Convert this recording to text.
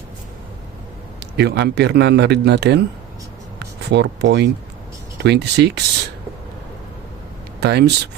Yung ampere na na-read natin, 4.26 times.